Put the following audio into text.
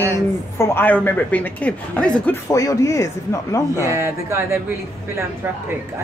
From what I remember it being a kid. I think it's a good 40 odd years, if not longer. Yeah, the guy, they're really philanthropic.